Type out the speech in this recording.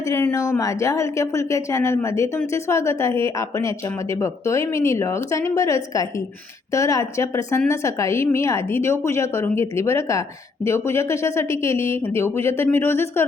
मैत्रिणींनो, माझ्या हलक्या फुलक्या चॅनलमध्ये तुमचे स्वागत आहे. आपण याच्यामध्ये बघतोय मिनी व्लॉग्स आणि बरंच काही. तर आजच्या प्रसन्न सकाळी मी आधी देवपूजा करून घेतली बरं का. देवपूजा कशासाठी केली? देवपूजा तर मी रोजच करतो.